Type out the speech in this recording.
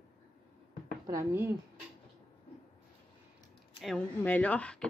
Pra mim, é o melhor que